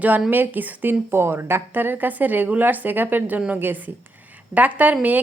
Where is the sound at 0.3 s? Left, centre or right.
Right.